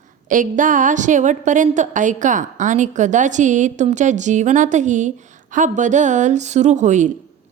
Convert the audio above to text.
एकदा शेवटपर्यंत ऐका आणि कदाचित तुमच्या जीवनातही हा बदल सुरू होईल.